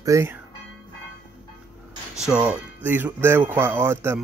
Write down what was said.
So they were quite hard, them.